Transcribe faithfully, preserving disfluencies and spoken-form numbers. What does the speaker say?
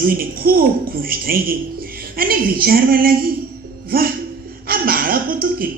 જોઈને ખૂબ ખુશ થઈ ગઈ અને વિચારવા લાગી, વાહ, આ બાળકો તો.